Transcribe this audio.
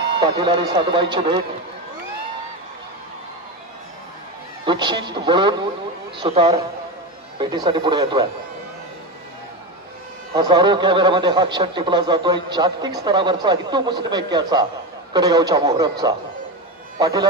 पाटील आणि सातबाईची भेट. दीक्षित वळून सुतार भेटीसाठी पुढे येतोय. हजारो कॅमेऱ्यामध्ये हा क्षण टिपला जातोय, जागतिक स्तरावरचा हिंदू मुस्लिम ऐक्याचा, कडेगावच्या मोहरमचा. पाटील.